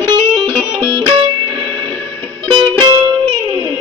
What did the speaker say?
(no speech)